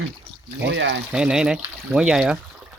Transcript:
หัวใหญ่ ไหนไหนไหนหัวใหญ่เหรอ?